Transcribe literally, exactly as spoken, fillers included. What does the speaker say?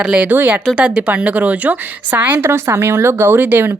లేదు. ఎట్ల తద్ది పండుగ రోజు సాయంత్రం సమయంలో గౌరీదేవిని.